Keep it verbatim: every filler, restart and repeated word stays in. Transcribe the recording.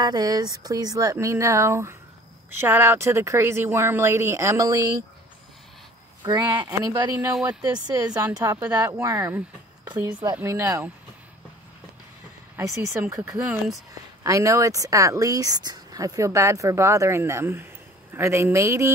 That is, please let me know. Shout out to the crazy worm lady, Emily Grant. Anybody know what this is on top of that worm? Please let me know. I see some cocoons. I know it's at least, I feel bad for bothering them. Are they mating?